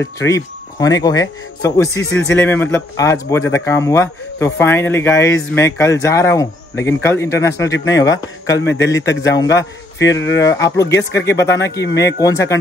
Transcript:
Trip होने को है, तो उसी सिलसिले में मतलब आज बहुत ज़्यादा काम हुआ। तो फाइनली गाइज मैं कल जा रहा हूँ, लेकिन कल इंटरनेशनल ट्रिप नहीं होगा, कल मैं दिल्ली तक जाऊँगा। फिर आप लोग गेस करके बताना कि मैं कौन सा।